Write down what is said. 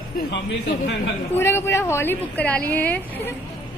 पूरा का पूरा हॉल ही बुक करा लिए हैं।